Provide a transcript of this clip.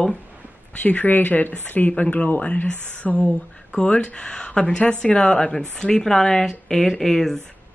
She created Sleep and Glow and it is so good. I've been testing it out, I've been sleeping on it. It is